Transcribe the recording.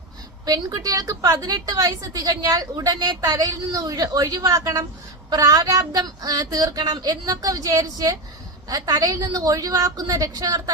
പെൺകുട്ടികൾക്ക് 18 വയസ്സ് തികഞ്ഞാൽ ഉടനെ തലയിൽ നിന്ന് ഒഴിവാക്കണം, പ്രാരാബ്ദം തീർക്കണം എന്നൊക്കെ വിചാരിച്ച് തലയിൽ നിന്ന് ഒഴിവാക്കുന്ന രക്ഷകർത്താക്കൾ.